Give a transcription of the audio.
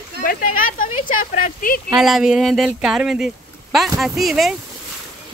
Vuelta gato, bicha, practique. A la Virgen del Carmen. Va, así, ¿ves?